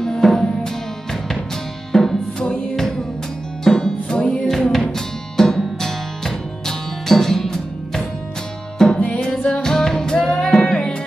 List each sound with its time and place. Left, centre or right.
0.0 s music: centre
1.9 s music: centre